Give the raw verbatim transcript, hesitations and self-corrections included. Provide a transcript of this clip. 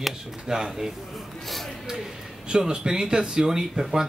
Solidale. Sono sperimentazioni, per quanto